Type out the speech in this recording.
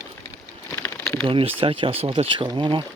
Gönül ister ki asfalta çıkalım ama.